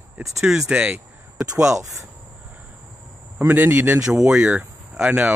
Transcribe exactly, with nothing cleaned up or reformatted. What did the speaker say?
It's Tuesday, the twelfth. I'm an Indian Ninja Warrior, I know.